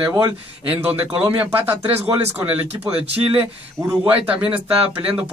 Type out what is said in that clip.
En donde Colombia empata 3 goles con el equipo de Chile. Uruguay también está peleando por